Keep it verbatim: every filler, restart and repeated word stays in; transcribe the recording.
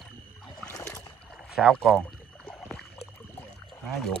Sáu con. Má ruột.